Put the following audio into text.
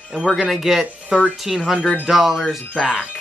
And we're gonna get $1,300 back.